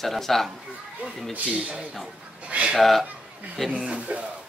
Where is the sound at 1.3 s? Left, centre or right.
Right.